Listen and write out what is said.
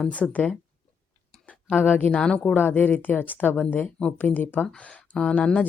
ಅನಿಸುತ್ತೆ. ಹಾಗಾಗಿ ನಾನು ಕೂಡ ಅದೇ ರೀತಿ ಹಚ್ತಾ ಬಂದೆ ಉಪ್ಪಿನ ದೀಪ. ನನ್ನ.